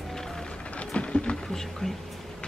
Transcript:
보실까요?